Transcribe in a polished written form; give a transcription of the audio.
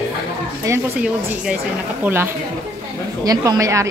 Ayan po si Yoji guys, ay nakapula. Yan po ang may-ari.